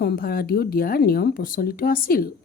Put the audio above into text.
সম্ভাৰ আদিও দিয়াৰ নিয়ম প্ৰচলিত আছিল।